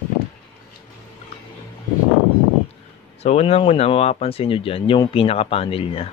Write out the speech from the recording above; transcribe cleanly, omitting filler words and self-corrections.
So unang-una, mapapansin nyo dyan yung pinaka-panel niya.